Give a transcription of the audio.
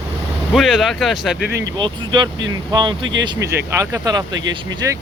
Buraya da arkadaşlar, dediğim gibi 34.000 pound'u geçmeyecek. Arka tarafta geçmeyecek.